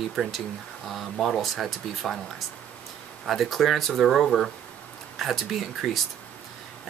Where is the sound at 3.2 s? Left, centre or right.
Centre.